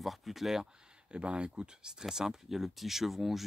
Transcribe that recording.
Voir plus clair, eh ben écoute, c'est très simple, il y a le petit chevron juste.